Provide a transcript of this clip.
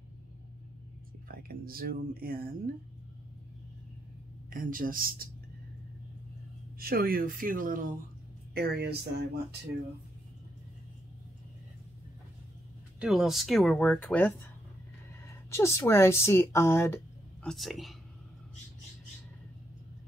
See if I can zoom in and just show you a few little areas that I want to do a little skewer work with. Just where I see odd, let's see.